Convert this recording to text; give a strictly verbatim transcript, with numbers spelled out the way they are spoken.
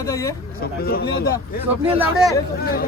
Swapnil Lawade.